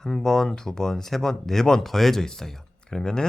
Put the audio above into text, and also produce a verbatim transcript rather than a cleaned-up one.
한 번, 두 번, 세 번, 네 번 더해져 있어요. 그러면은